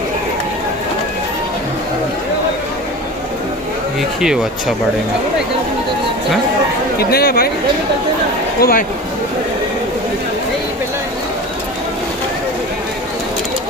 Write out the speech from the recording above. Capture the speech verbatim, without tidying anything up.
एक ही है वो अच्छा बड़े में। हाँ? कितने का भाई? ओ भाई।